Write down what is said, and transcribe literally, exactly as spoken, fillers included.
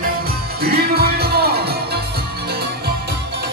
Idemo, idemo!